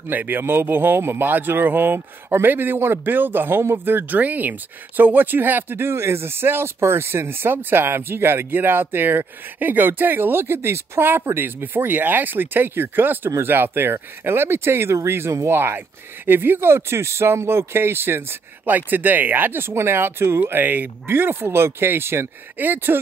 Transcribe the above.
Maybe a mobile home, a modular home, or maybe they want to build the home of their dreams. So what you have to do as a salesperson, sometimes you got to get out there and go take a look at these properties before you actually take your customers out there. And let me tell you the reason why. If you go to some locations, like today, I just went out to a beautiful location. It took